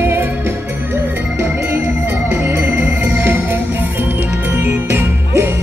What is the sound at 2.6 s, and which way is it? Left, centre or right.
Music, right.